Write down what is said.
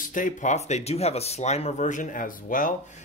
Staypuff. They do have a Slimer version as well.